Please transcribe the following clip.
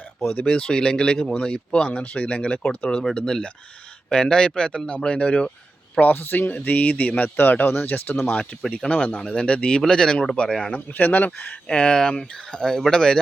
പൊതുവേ ശ്രീലങ്കയിലേക്ക് പോകുന്നത്. ഇപ്പോൾ അങ്ങനെ ശ്രീലങ്കയിലേക്ക് കൊടുത്തു വിടുന്നില്ല. അപ്പോൾ എന്റെ അഭിപ്രായത്തിൽ നമ്മളതിന്റെ ഒരു പ്രോസസ്സിങ് രീതി, മെത്തേഡ് ഒന്ന് ജസ്റ്റ് ഒന്ന് മാറ്റി പിടിക്കണമെന്നാണ് ഇതെന്റെ ദ്വീപിലെ ജനങ്ങളോട് പറയുകയാണ്. പക്ഷേ എന്നാലും ഇവിടെ.